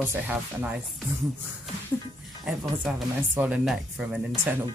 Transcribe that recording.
Also have a nice I also have a nice swollen neck from an internal